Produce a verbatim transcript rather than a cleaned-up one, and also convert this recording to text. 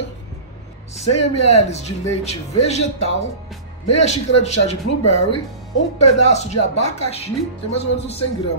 cem mililitros de leite vegetal, meia xícara de chá de blueberry, um pedaço de abacaxi, tem mais ou menos uns cem gramas.